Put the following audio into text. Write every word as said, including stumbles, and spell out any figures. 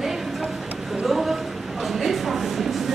Negentig gehuldigd als lid van verdienste.